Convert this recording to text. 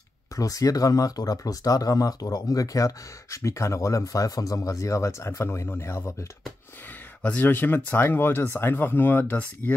Plus hier dran macht oder Plus da dran macht oder umgekehrt, spielt keine Rolle im Fall von so einem Rasierer, weil es einfach nur hin und her wabbelt. Was ich euch hiermit zeigen wollte, ist einfach nur, dass ihr